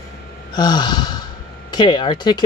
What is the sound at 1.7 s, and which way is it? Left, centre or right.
Speech, centre.